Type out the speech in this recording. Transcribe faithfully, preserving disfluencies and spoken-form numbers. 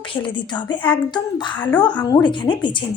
ফেলে দিতে হবে। একদম ভালো আঙুর এখানে বেছে।